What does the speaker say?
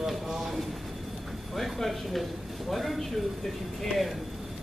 My question is, why don't you, if you can,